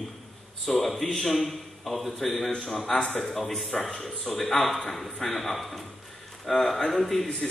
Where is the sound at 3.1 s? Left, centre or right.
Left.